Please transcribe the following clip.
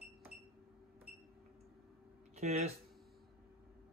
Cheers.